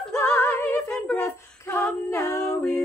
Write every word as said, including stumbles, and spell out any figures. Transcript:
Life and breath, come now.